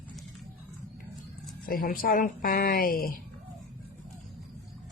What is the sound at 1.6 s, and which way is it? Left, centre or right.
Speech, left.